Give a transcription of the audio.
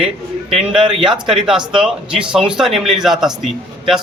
Tender याच करीत असतं, जी संस्था नेमलेली जात असती त्या.